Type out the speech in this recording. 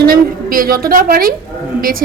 আমি যতটা পারি বেছে।